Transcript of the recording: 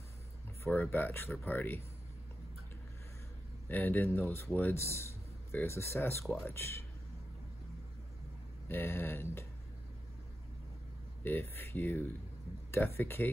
for a bachelor party. And in those woods, there's a Sasquatch. And if you defecate